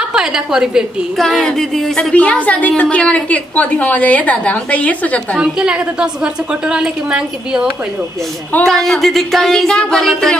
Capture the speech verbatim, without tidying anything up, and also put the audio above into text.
पैदा करी बेटी? काहे दीदी ऐसे त बियाह शादी तो के माने के कदी हम जाए दादा, हम त ये सोचता। हमके लागत दस घर से कटोरा लेके मांग के बियाह कइल हो गया जाए। काहे दीदी, काहे ऐसे गांव का रीत। बोलत?